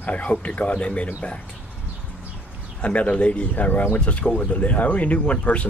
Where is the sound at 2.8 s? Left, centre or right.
Left.